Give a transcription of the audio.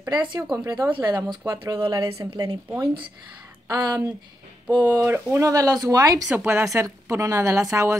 Precio, compré dos, le damos $4 en Plenti Points. Por uno de los wipes, o puede hacer por una de las aguas.